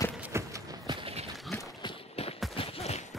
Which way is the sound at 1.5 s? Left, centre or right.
Centre.